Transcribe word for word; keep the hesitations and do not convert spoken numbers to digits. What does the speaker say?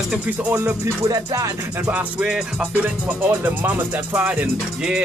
Rest in peace to all the people that died. And I swear, I feel it for all the mamas that cried. And yeah.